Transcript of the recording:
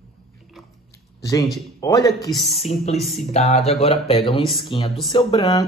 Gente, olha que simplicidade. Agora pega uma esquinha do seu branco.